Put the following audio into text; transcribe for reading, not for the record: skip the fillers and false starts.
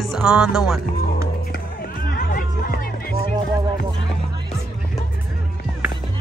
On the one.